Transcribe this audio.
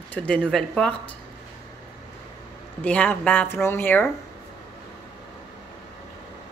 Toutes des nouvelles portes. They have bathroom here.